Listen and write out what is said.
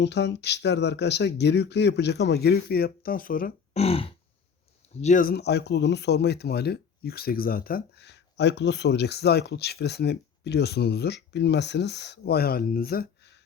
Unutan kişiler de arkadaşlar geri yükle yapacak ama geri yükle yaptıktan sonra cihazın iCloud'unu sorma ihtimali yüksek zaten. iCloud soracak size. iCloud şifresini biliyorsunuzdur. Bilmezseniz vay halinize.